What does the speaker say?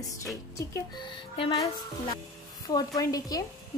ठीक है। फिर हमारा फोर्थ पॉइंट देखिए।